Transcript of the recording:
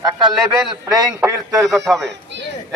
একটা level playing field তৈরি করতে হবে।